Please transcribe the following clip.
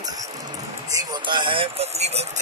एक होता है पत्नी भक्ति।